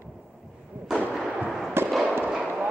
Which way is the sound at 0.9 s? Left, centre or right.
Centre.